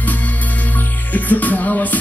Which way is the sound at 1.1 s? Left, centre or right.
Left.